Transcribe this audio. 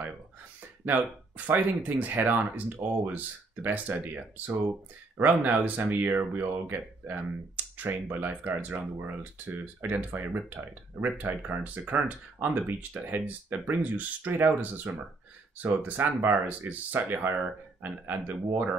Now, fighting things head on isn't always the best idea. So around now, this time of year, we all get trained by lifeguards around the world to identify a riptide. A riptide current is a current on the beach that brings you straight out as a swimmer. So the sandbar is slightly higher and the water